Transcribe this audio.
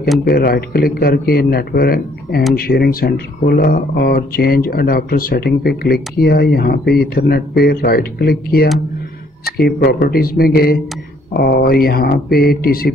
Icon पे right click करके network and sharing centre खोला और change adapter setting पे क्लिक किया। यहाँ पे ईथरनेट पे राइट क्लिक किया, इसकी प्रॉपर्टीज़ में गए और यहाँ पे TCP।